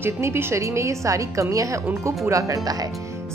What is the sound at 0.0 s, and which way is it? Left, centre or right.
A woman's voice, right.